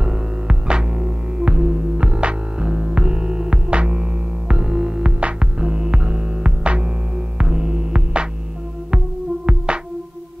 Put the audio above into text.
(no speech)